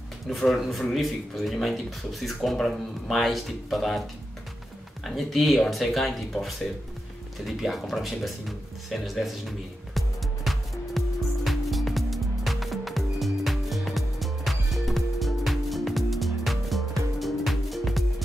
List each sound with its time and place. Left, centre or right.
0.5 s speech: centre
5.0 s speech: centre
9.9 s music: centre